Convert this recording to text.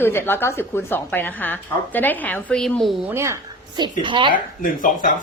คือ 790คูณ2ไปนะคะ ครับ จะได้แถมฟรีหมูเนี่ย10 แพ็ค 1 2 3